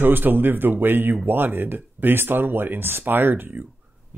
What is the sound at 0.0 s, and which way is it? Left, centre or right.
Speech, right.